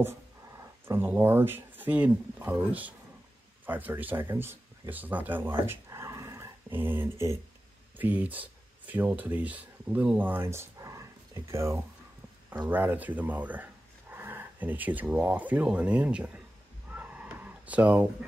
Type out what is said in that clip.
From the large feed hose, 5/32, I guess it's not that large, and it feeds fuel to these little lines that go are routed through the motor, and it shoots raw fuel in the engine. So